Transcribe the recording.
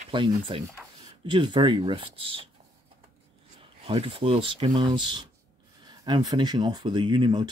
Plane thing, which is very Rifts. Hydrofoil skimmers, and finishing off with a Unimotor